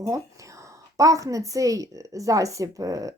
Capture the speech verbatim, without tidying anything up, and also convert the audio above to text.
Пахне цей засіб.